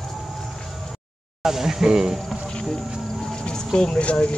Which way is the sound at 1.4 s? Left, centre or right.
Centre.